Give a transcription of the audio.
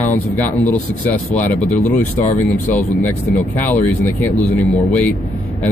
Have gotten a little successful at it, but they're literally starving themselves with next to no calories and they can't lose any more weight. And